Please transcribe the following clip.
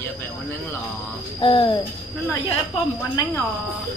Giờ phải ôn nắng lò. Nó nói giờ bỏ một nắng ngò.